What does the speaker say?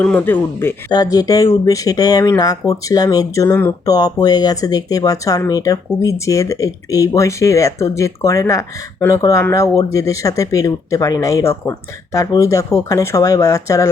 মধ্যে উঠবে। তা যেটাই উঠবে সেটাই আমি না করছিলাম, এর জন্য মুখটা অফ হয়ে গেছে, দেখতেই পাচ্ছ। আর মেয়েটার খুবই জেদ, এই বয়সে এত জেদ করে না, মনে করো আমরা ওর জেদের সাথে পেরে উঠতে পারি না এরকম। তারপরে দেখো ওখানে সবাই বাচ্চারা।